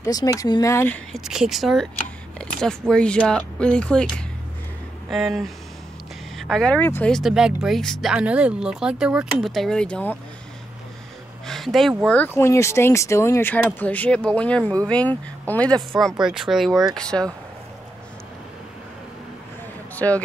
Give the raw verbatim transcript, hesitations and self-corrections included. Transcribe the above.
This makes me mad. It's kickstart. Stuff wears you out really quick. And I gotta replace the back brakes. I know they look like they're working, but they really don't. They work when you're staying still and you're trying to push it, but when you're moving, only the front brakes really work. So, so.